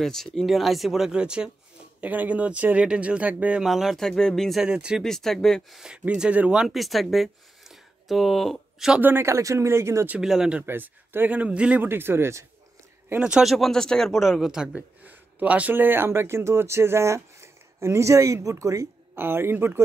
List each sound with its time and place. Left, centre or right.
0.0 s speech: centre
3.6 s speech: centre
4.6 s speech: centre
5.0 s speech: centre
6.0 s speech: centre
6.6 s speech: centre
9.0 s a woman's voice: right
10.2 s speech: centre
10.6 s a man's voice: right
11.8 s a man's voice: right
13.2 s a man's voice: centre; by 18.9 s right
19.1 s a man's voice: right